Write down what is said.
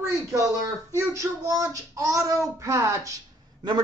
Three-color Future Watch Auto Patch, number